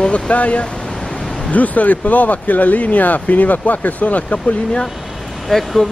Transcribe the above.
Rotaia, giusta riprova che la linea finiva qua, che sono al capolinea. Ecco.